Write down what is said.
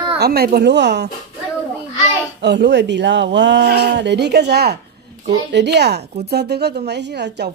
À mày bỏ lúa à? Ờ lúa bị là wow, để đi cái sao? Cụ để đi à? Cụ cho tôi có tụi mày xin là chào.